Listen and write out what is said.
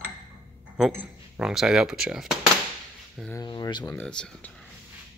Oh, wrong side of the output shaft. Where's one that's at?